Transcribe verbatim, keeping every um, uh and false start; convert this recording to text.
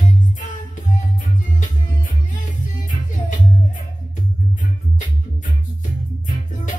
It's man is in your city.